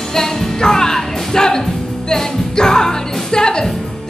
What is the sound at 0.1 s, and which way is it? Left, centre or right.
Music, centre.